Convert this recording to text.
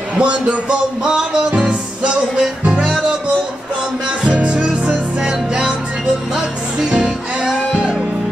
Wonderful, marvelous, so incredible, from Massachusetts and down to Biloxi and.